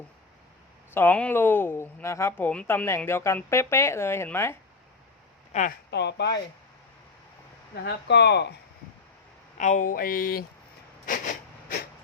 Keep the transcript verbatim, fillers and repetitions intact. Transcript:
สองรูนะครับผมตำแหน่งเดียวกันเป๊ะๆเลยเห็นไหม อ่ะต่อไป นะครับก็ เอาไอ